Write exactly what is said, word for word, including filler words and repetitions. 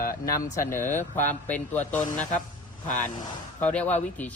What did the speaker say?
นำเสนอความเป็นตัวตนนะครับ ผ่านเขาเรียกว่าวิถี